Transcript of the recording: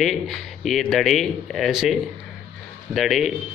ये दड़े, ऐसे दड़े।